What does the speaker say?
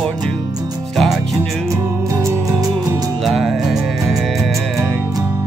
New, start your new life.